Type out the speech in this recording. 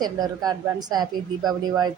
எல்லோருக்கும் advance happy Deepavali வாழ்த்து.